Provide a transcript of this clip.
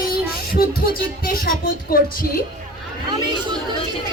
শুদ্ধ চিত্তে শপথ করছি। আমি।